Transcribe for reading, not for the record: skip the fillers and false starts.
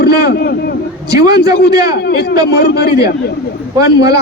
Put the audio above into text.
पूर्ण जीवन जगू द्या, एक तर मरू तरी द्या, पण मला.